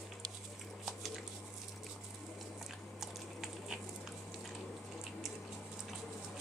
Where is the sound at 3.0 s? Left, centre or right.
Centre.